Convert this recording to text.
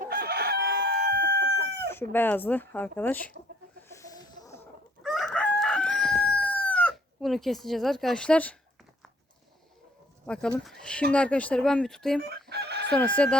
Şu beyazlı arkadaş. Bunu keseceğiz arkadaşlar. Bakalım. Şimdi arkadaşlar ben bir tutayım. Sonra size daha